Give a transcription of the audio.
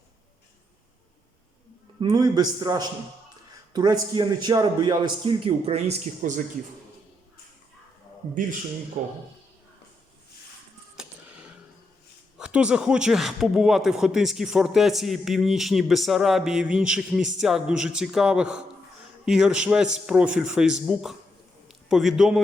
Ну і безстрашні. Турецькі яничари боялись тільки українських козаків. Більше нікого. Хто захоче побувати в Хотинській фортеці, Північній Бесарабії, в інших місцях дуже цікавих, Ігор Швець, профіль Фейсбук, повідомлення.